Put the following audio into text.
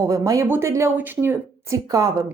Має бути для учнів цікавим.